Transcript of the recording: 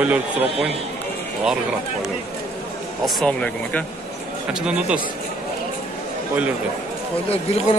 Койлорду сурап коеюн. Арыгыраак койлор. Ассаламу алейкум, ака. Канчадан атасыз койлорду? Койлор бир.